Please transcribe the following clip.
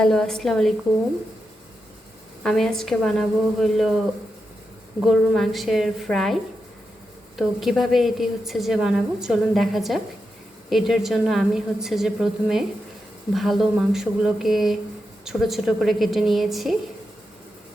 Hello, আসসালামু আলাইকুম। আমি আজকে বানাবো হলো গরুর মাংসের ফ্রাই। তো কিভাবে এটি হচ্ছে যে বানাবো চলুন দেখা যাক। এটার জন্য আমি হচ্ছে যে প্রথমে ভালো মাংসগুলোকে ছোট ছোট করে কেটে নিয়েছি।